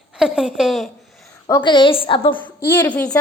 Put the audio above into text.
Okay guys, അപ്പം ഈ ഒരു ഫീച്ചർ.